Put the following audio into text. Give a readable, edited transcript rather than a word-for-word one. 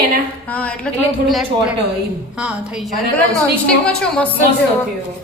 એના. હા, એટલે થોડું બ્લેક ચોટ એમ. હા, થઈ જાય. અને પેલા નોનસ્ટિકમાં શું મસ્ત થયો. મસ્ત થયો.